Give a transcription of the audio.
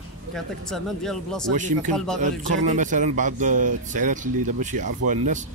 كيعطيك الثمن ديال البلاصة. واش يمكن تذكرنا مثلا بعض التسعيرات اللي دابا يعرفوها الناس؟